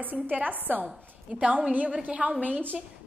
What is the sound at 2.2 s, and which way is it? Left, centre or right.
Speech, right.